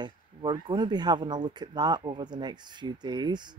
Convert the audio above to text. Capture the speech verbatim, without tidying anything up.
We're going to be having a look at that over the next few days.